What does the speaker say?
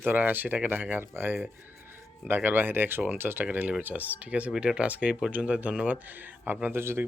ভিতরে 80 টাকা, ঢাকার বাইরে 150 টাকা ডেলিভারি চার্জ। ঠিক আছে, ভিডিওটা আজকে এই পর্যন্ত, ধন্যবাদ। আপনাদের যদি